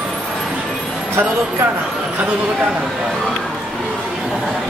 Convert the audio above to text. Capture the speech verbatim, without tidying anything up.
カドドカーナ、カドドカーナ。